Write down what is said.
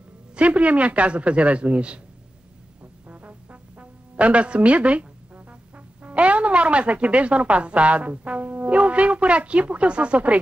Sempre ia à minha casa fazer as unhas. Anda sumida, hein? É, eu não moro mais aqui desde o ano passado. Eu venho por aqui porque eu sou sofredora.